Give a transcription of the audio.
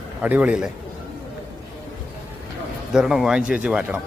അടിപൊളിയല്ലേ? ഇതൊരെണ്ണം വാങ്ങിച്ച് വെച്ച് മാറ്റണം.